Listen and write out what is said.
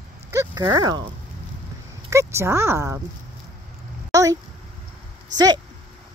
Good girl. Good job. Ellie, sit.